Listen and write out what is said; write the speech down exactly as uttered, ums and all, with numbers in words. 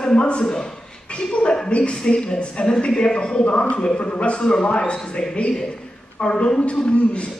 Months ago. People that make statements and then think they have to hold on to it for the rest of their lives because they made it are going to lose.